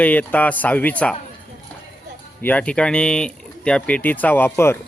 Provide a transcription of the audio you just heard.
इयत्ता सहावीचा या ठिकाणी त्या पेटीचा वापर.